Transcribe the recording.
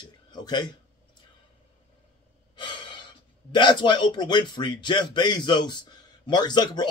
Okay? That's why Oprah Winfrey, Jeff Bezos, Mark Zuckerberg,